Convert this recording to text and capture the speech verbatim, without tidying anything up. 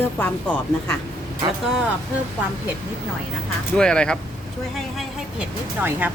พื่อความกรอบนะคะ แล้วก็เพิ่มความเผ็ดนิดหน่อยนะคะ ด้วยอะไรครับ ช่วยให้ให้ให้เผ็ดนิดหน่อยค่ะ